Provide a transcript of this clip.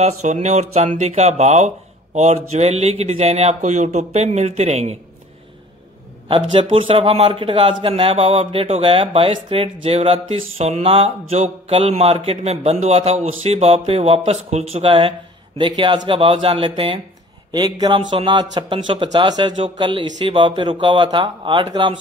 सोने और चांदी का भाव और ज्वेलरी की डिजाइनें आपको यूट्यूब पे मिलती रहेंगी। अब जयपुर सराफा मार्केट का आज का नया भाव अपडेट हो गया है। 22 कैरेट जेवराती सोना जो कल मार्केट में बंद हुआ था उसी भाव पे वापस खुल चुका है। देखिए आज का भाव जान लेते हैं। 1 ग्राम सोना 5650 है जो कल इसी भाव पे रुका हुआ था। 8 ग्राम।